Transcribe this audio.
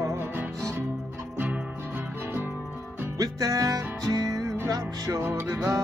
Without you, I'm surely lost.